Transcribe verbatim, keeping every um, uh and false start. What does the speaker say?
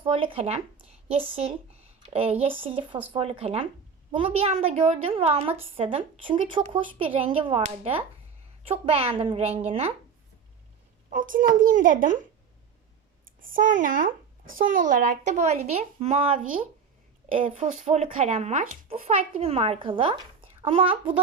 Fosforlu kalem. Yeşil, e, yeşilli fosforlu kalem. Bunu bir anda gördüm ve almak istedim. Çünkü çok hoş bir rengi vardı. Çok beğendim rengini. Onun için alayım dedim. Sonra son olarak da böyle bir mavi e, fosforlu kalem var. Bu farklı bir markalı. Ama bu da